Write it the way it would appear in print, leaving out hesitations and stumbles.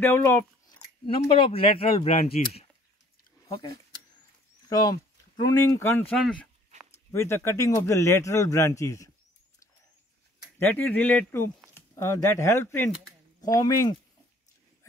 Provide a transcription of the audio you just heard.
Develop number of lateral branches. Okay, so pruning concerns with the cutting of the lateral branches. That is related to that helps in forming.